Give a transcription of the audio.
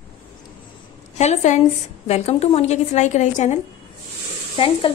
Hello friends, welcome to Monika की सिलाई कढ़ाई चैनल। फ्रेंड्स, कल